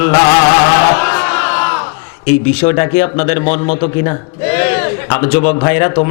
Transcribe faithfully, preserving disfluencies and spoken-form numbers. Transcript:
এই বিষয়টা কি আপনাদের মন মতো কিনা? যুবক ভাইরা, তোমরা।